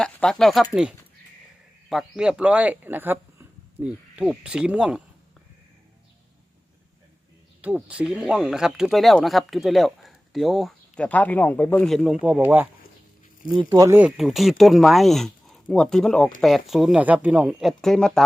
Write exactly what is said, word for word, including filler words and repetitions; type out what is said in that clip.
ปักแล้วครับนี่ ปักเรียบร้อยนะครับ นี่ธูปสีม่วง ธูปสีม่วงนะครับ จุดไปแล้วนะครับ จุดไปแล้ว เดี๋ยวจะพาพี่น้องไปเบิ้งเห็นหลวงพ่อบอกว่า มีตัวเลขอยู่ที่ต้นไม้ งวดที่มันออกแปดศูนย์นะครับ พี่น้องแอดเคยมาตาม